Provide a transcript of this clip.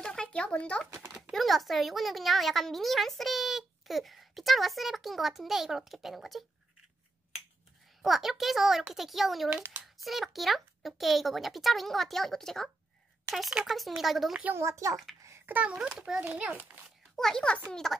보도록 할게요. 먼저 이런 게 왔어요. 이거는 그냥 약간 미니한 빗자루와 쓰레받기인 것 같은데 이걸 어떻게 빼는 거지? 와, 이렇게 해서 이렇게 되게 귀여운 이런 쓰레받기랑 이렇게 이거 뭐냐 빗자루인 것 같아요. 이것도 제가 잘 쓰도록 하겠습니다. 이거 너무 귀여운 것 같아요. 그 다음으로 또 보여드리면 와, 이거 왔습니다.